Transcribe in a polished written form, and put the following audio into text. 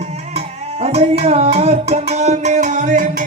அதையா தன்னானே நானே.